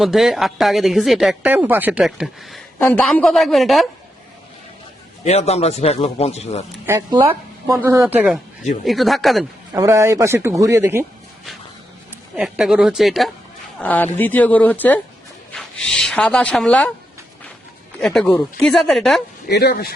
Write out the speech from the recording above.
মধ্যে আটটা আগে দেখেছি, এটা একটা এবং পাশেরটা একটা। এখন দাম কত রাখবেন এটার? এর দাম রাখছি ভাই 1,50,000। 1,50,000 টাকা। জি ভাই। একটু ধাক্কা দেন, আমরা এই পাশে একটু ঘুরিয়ে দেখি। একটা গরু হচ্ছে এটা, আর দ্বিতীয় গরু হচ্ছে সাদা শ্যামলা একটা গরু। কি জাতের এটা? এটা একটা।